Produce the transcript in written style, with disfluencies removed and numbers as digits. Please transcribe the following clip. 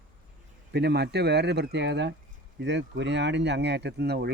പിന്നെ മറ്റ് വേറൊരു പ്രത്യേകത, ഇത് കുര്യനാടിന്റെ അങ്ങേയറ്റത്തു നിന്ന് ഒഴുകി.